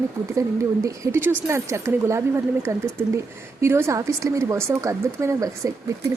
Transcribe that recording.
పూర్తిగా నిండి ఉంది. ఎటు చూసినా చక్కని గులాబీ వర్ణమే కనిపిస్తుంది. ఈ రోజు ఆఫీస్లో మీరు బహుశా ఒక అద్భుతమైన వ్యక్తిని.